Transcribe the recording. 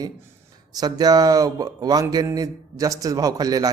सध्या वांग्यांनी जास्तच भाव खाल्लेला आहे.